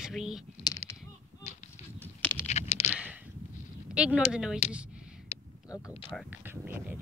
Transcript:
3. Ignore the noises. Local park community.